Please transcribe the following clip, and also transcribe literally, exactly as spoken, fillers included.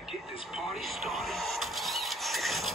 Get this party started.